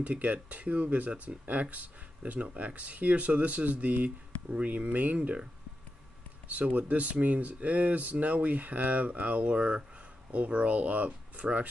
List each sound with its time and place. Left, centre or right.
0.0 s speech: right
6.5 s speech: right